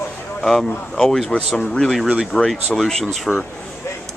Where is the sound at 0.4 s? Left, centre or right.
Centre.